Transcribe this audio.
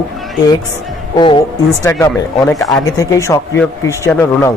X ও ইনস্টাগ্রামে অনেক আগে থেকেই সক্রিয় ক্রিস্টিয়ানো রোনালদো।